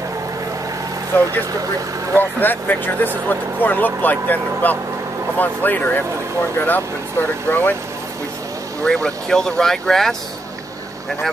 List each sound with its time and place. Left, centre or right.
1.1 s speech: left
2.4 s speech: left
8.8 s speech: centre